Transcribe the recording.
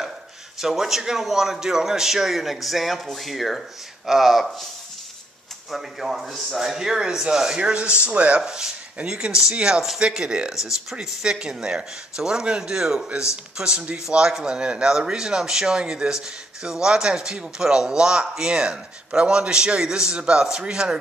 So what you're going to want to do, I'm going to show you an example here. Let me go on this side. Here's a slip, and you can see how thick it is. It's pretty thick in there. So what I'm going to do is put some deflocculant in it. Now the reason I'm showing you this is because a lot of times people put a lot in, but I wanted to show you this is about 300